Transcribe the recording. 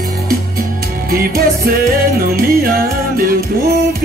Que você não me ama, eu duvido.